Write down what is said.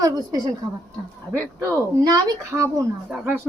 Special খাবারটা। খাবে একটু? না, আমি খাবো না।